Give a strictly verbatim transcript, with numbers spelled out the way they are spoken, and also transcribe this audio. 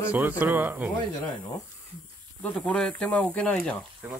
それ、それは、弱いんじゃないの？だってこれ手前置けないじゃん。